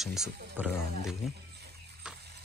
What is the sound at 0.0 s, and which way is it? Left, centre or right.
Speech, centre.